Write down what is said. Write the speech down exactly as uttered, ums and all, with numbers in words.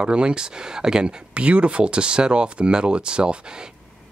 Outer links. Again, beautiful to set off the metal itself.